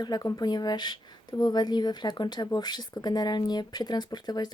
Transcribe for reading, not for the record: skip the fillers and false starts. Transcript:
Flakon, ponieważ to był wadliwy flakon, trzeba było wszystko generalnie przetransportować.